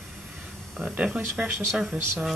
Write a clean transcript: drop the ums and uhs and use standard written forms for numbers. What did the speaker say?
But definitely scratched the surface, so.